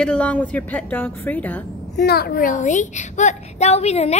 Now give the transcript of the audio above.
Get along with your pet dog, Frida? Not really, but that will be the next.